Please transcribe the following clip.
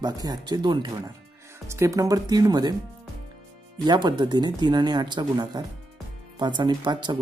बाकी हातचे 2 ठेवणार. स्टेप नंबर 3 मध्ये या पद्धतीने 3 आणि 8चा गुणाकार, 5 आणि 5चा.